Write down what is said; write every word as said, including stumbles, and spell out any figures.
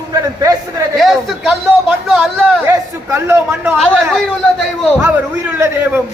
உன்னுடன் பேசுகிற தெய்வம். இயேசு கல்லோ மண்ணோ அல்ல. இயேசு கல்லோ மண்ணோ அல்ல. அவர் உயிருள்ள தெய்வம். அவர் உயிருள்ள தெய்வம்.